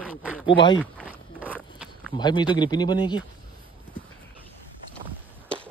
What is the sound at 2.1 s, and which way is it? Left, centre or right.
Speech, centre.